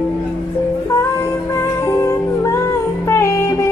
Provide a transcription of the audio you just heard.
I made my baby.